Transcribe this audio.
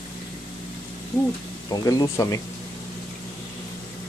Ooh, don't get loose on me.